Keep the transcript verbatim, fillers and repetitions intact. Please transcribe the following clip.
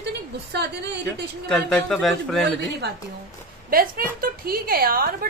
इतनी गुस्सा आती है ना, इरिटेशन के बारे में कल तक तो बेस्ट उनसे कुछ बोल भी फ्रेंड थी। नहीं पाती हूँ। बेस्ट फ्रेंड तो ठीक है यार, बट।